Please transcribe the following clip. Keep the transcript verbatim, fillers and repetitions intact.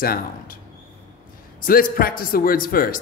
Sound. So let's practice the words first.